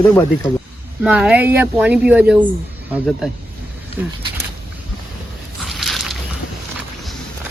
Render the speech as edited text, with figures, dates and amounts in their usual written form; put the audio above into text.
તો બધી ખબર. મારે અહીંયા પાણી પીવા જવું. હા, જતા.